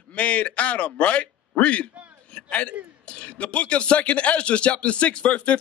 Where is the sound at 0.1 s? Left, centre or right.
Left.